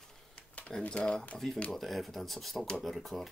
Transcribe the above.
And I've even got the evidence, I've still got the recording.